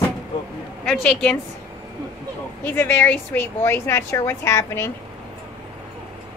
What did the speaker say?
No chickens. He's a very sweet boy. He's not sure what's happening.